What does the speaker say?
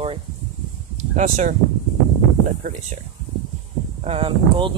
Not sure, but pretty sure. Golden.